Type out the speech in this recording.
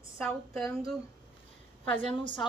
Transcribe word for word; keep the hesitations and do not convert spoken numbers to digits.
Saltando, fazendo um salto.